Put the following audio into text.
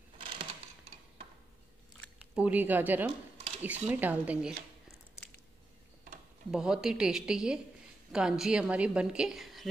पूरी गाजर हम इसमें डाल देंगे। बहुत ही टेस्टी ये कांजी हमारी बनके।